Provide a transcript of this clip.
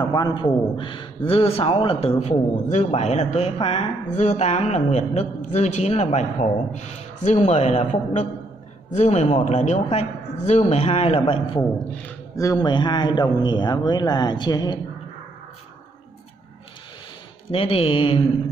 Quan phù, dư 6 là tử phù, dư 7 là tuế phá, dư 8 là nguyệt đức, dư 9 là bạch hổ, dư 10 là phúc đức, dư 11 là điếu khách, dư 12 là bệnh phù. Dư 12 đồng nghĩa với là chia hết. Thế thì.